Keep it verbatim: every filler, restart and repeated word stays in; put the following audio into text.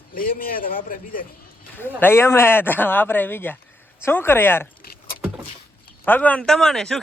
લઈ અમે આયા હતા, વાપરે બીજા. લઈ અમે આયા હતા, વાપરે બીજા. શું કરે યાર, ભગવાન તમાને શું.